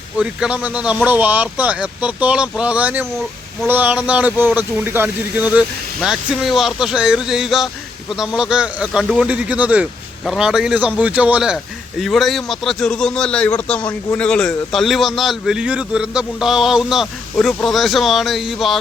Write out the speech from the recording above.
ഒരുക്കണമെന്ന നമ്മുടെ വാർത്ത എത്രത്തോളം പ്രാധാന്യമുള്ളതാണെന്നാണ് ഇപ്പോൾ ഇവിടെ ചൂണ്ടിക്കാണിച്ചിരിക്കുന്നത്. മാക്സിമം ഈ വാർത്ത ഷെയർ ചെയ്യുക. ഇപ്പോൾ നമ്മളൊക്കെ കണ്ടുകൊണ്ടിരിക്കുന്നത് കർണാടകയിൽ സംഭവിച്ച പോലെ ഇവിടെയും അത്ര ചെറുതൊന്നുമല്ല. ഇവിടുത്തെ മൺകൂനകൾ തള്ളി വന്നാൽ വലിയൊരു ദുരന്തമുണ്ടാവാവുന്ന ഒരു പ്രദേശമാണ് ഈ ഭാഗം.